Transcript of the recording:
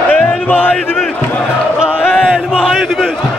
الماء يدمج، الماء يدمج.